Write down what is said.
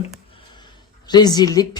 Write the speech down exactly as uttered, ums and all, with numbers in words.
Rezillik.